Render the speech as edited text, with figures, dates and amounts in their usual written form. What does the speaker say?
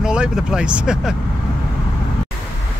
All over the place.